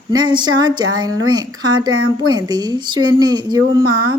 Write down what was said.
နတ်ရှားကြိုင်လွင့်ခါတန်ပွင့်သည် ရွှေနှင့်ရိုးမှား။